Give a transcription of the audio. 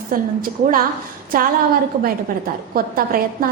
నుంచి కూడా చాలా వరకు బయటపడతారు. కొత్త ప్రయత్నాలు.